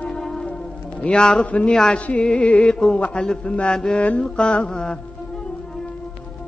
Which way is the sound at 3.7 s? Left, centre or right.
Left.